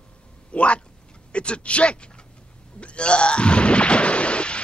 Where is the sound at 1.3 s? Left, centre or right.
Left.